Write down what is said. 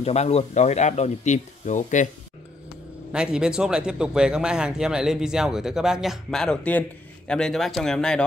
Cho bác luôn, đo huyết áp, đo nhịp tim rồi ok. Nay thì bên shop lại tiếp tục về các mã hàng thì em lại lên video gửi tới các bác nhé. Mã đầu tiên em lên cho bác trong ngày hôm nay đó.